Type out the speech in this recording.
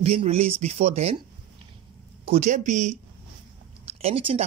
Being released before then? Could there be anything that